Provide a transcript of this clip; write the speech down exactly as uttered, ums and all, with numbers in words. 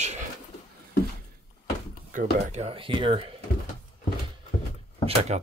Go back out here, check out.